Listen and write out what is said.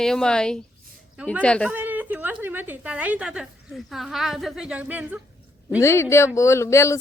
એમાં ચાલ. ખબર નથી ઓસરીમાંથી તારે આવી તા તો હા હા થઈ જાવ બેન શું. નહીં, બોલ બેલું.